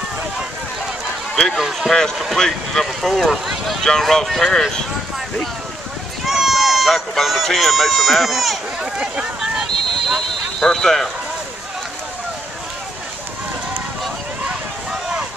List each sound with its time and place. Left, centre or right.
1.3 s speech: centre
2.3 s speech: centre
3.0 s speech: centre
3.8 s speech: centre
6.2 s speech: centre
8.9 s a sound: centre
9.7 s a sound: centre
10.6 s speech: centre
14.9 s boat: centre